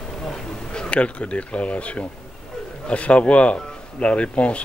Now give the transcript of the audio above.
Quelques déclarations, à savoir la réponse.